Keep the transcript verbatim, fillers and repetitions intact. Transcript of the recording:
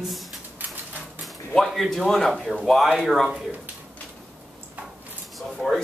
What you're doing up here, why you're up here. So for